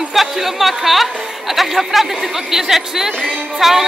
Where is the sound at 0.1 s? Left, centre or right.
Centre.